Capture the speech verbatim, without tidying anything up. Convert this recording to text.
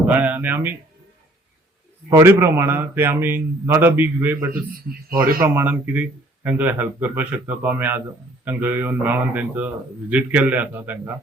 कळ्ळें? आनी आमी थोडे प्रमाणान ते आमी not a big way but थोडे प्रमाणान कितें तांकां हेल्प करपाक शकता तो आमी आज तांकां येवन मेळोन तेंचो विजीट केल्ले आसा तांकां.